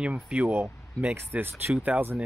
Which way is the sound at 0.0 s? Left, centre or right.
Right.